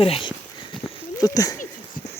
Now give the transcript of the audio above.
Тут.